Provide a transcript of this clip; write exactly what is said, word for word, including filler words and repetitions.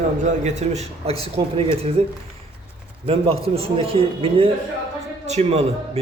Amca getirmiş, akisi komple getirdi. Ben baktım üstündeki bilye Çin malı.